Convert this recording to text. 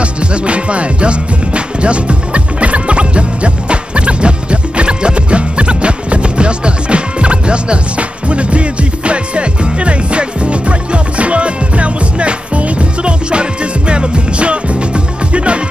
Justice, that's what you find. Just us. Just us. When the DNG flex, heck, it ain't sex, fool. Break you off a slug, now what's next, fool? So don't try to dismantle me, chump. You know you